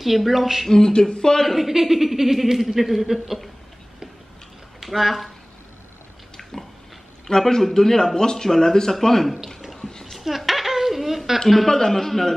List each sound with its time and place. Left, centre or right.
0.0 s speech: centre
0.7 s speech: centre
1.4 s speech: centre
4.7 s speech: centre
7.2 s speech: centre
9.8 s a sound: centre
10.0 s a sound: centre
11.3 s speech: centre